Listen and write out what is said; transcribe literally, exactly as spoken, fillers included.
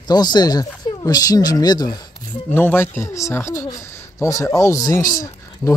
Então, ou seja, o instinto de medo não vai ter, certo? Então, ou seja, a ausência do